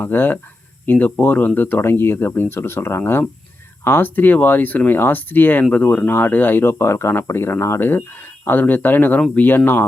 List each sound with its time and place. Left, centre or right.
0.0 s speech: left
3.8 s speech: left